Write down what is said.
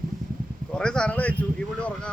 കുറെ സാധനങ്ങൾ കഴിച്ചു. ഈ പുള്ളി ഉറങ്ങാൻ.